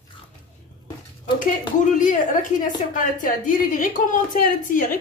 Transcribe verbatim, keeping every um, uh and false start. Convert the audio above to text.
OK، قولوا لي راكي ناسيه القناة تاعي، ديري لي غير commentaire انتيا غير.